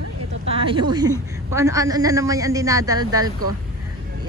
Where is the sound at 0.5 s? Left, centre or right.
Centre.